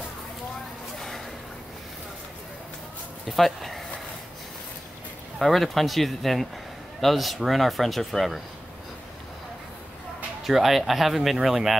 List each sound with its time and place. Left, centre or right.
0.9 s a sound: centre
3.3 s speech: centre
5.4 s a man's voice: centre
10.4 s a man's voice: centre